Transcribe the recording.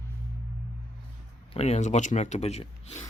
No nie wiem, zobaczmy, jak to będzie.